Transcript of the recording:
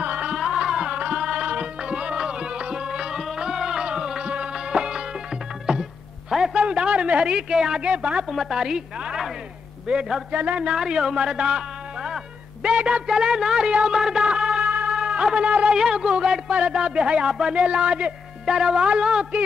फैशनदार मेहरी के आगे बाप मतारी, बेढब चले नारी और मर्दा, बेढब चले नारी और मर्दा, अब ना रहे घूंघट पर्दा, बेहया बने लाज डरवालों की।